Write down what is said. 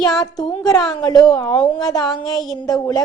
தூங்குறாங்களோ அவங்க தாங்க இந்த உலக.